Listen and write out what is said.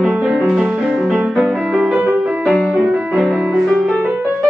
(no speech)